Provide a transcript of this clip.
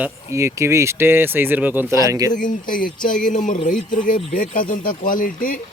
ಈ ಕಿವಿ ಇಷ್ಟೇ ಸೈಜ್ ಇರಬೇಕು ಅಂತಾರೆ ಹಂಗೆ? ಡಾಕ್ಟ್ರಿಗಿಂತ ಹೆಚ್ಚಾಗಿ ನಮ್ಮ ರೈತರಿಗೆ ಬೇಕಾದಂಥ ಕ್ವಾಲಿಟಿ.